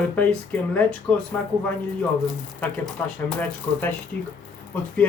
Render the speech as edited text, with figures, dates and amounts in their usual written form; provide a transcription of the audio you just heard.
Alpejskie mleczko o smaku waniliowym. Takie ptasie mleczko, teścik.